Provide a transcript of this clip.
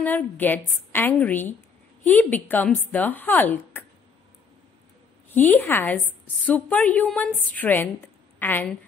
Gets angry, he becomes the Hulk. He has superhuman strength and